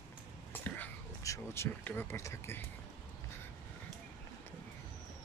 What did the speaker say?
একটা উৎসব উৎসব একটা ব্যাপার থাকে। তো।